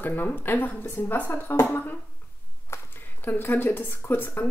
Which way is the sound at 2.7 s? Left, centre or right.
Left.